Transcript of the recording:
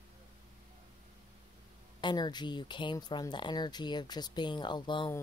energy you came from, the energy of just being alone.